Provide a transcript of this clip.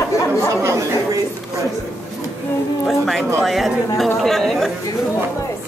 With my plaid. Okay.